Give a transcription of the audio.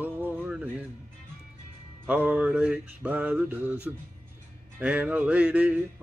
Morning, heartaches by the dozen, and a lady.